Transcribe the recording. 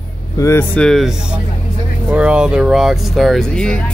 This is where all the rock stars eat.